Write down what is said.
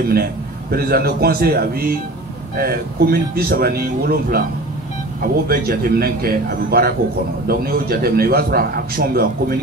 Minɛ président de conseil a bi commune 37, a b'o bɛɛ jateminɛ kɛ, a bɛ baara k'o kɔnɔ. Donc n'i y'o jateminɛ, i b'a sɔrɔ action bɛ commune.